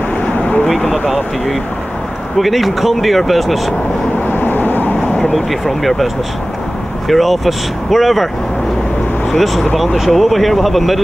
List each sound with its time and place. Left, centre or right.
0.7 s speech: centre
4.3 s vehicle: left
5.3 s speech: centre
7.1 s speech: centre
9.3 s speech: centre